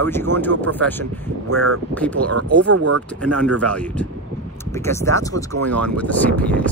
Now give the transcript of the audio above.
Would you go into a profession where people are overworked and undervalued? Because that's what's going on with the CPAs.